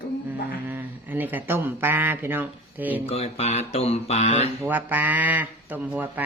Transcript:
อันนี้ก็ต้มปลาพี่น้องเท นี่ก้อยปลาต้มปลา ต้มหัวปลาต้มหัวปลา